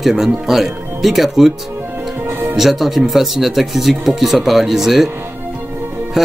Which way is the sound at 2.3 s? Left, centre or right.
Right.